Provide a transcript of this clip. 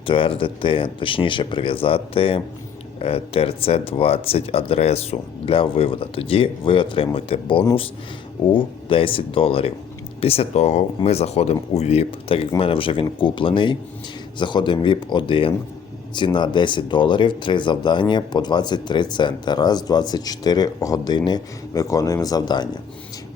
Підтвердити, точніше, прив'язати TRC20 адресу для виводу. Тоді ви отримуєте бонус у 10 доларів. Після того ми заходимо у VIP, так як в мене вже він куплений. Заходимо в VIP 1, ціна 10 доларів, 3 завдання по 23 центи. Раз в 24 години виконуємо завдання.